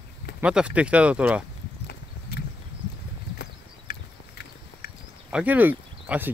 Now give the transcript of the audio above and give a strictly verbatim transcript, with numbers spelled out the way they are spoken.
また降ってきたぞ、トラ。開ける足。